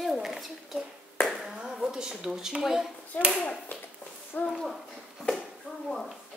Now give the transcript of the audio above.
Животики. Да, вот еще дочь ее. Ой, живот. Живот. Живот.